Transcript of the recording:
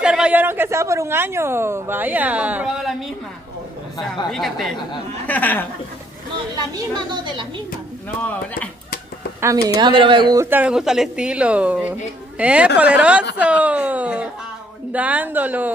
Ser mayor aunque sea por un año. Vaya. Hemos probado la misma. O sea, fíjate. No, la misma no, de las mismas. No, amiga, pero me gusta el estilo. ¡Poderoso! Dándolo.